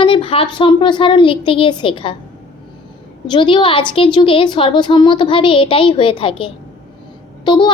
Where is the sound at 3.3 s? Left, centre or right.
Centre.